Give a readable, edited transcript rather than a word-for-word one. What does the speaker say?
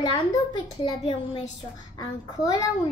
Perché l'abbiamo messo ancora un.